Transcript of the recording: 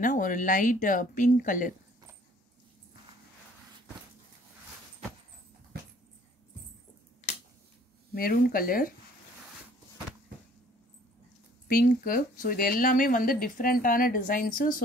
ஒரு light pink colour, maroon colour, pink. So இது எல்லாமே வந்து டிஃப்ரெண்ட்டான டிசைன்ஸு.